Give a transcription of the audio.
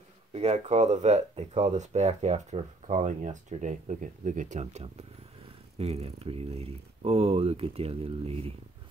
We gotta call the vet. They called us back after calling yesterday. Look at Tumtum. Look at that pretty lady. Oh, look at that little lady.